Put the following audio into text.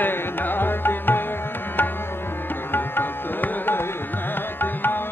ना दिले।